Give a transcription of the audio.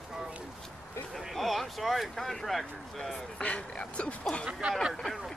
Oh, I'm sorry, the contractors. Too far. We got our general.